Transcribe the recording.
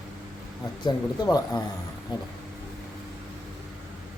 അച്ഛൻ കൊടുത്ത വള. ആ, കേട്ടോ.